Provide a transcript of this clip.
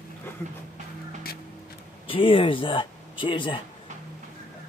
Cheers, cheers.